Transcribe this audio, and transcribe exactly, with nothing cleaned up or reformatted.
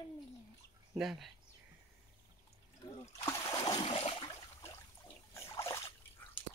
Давай.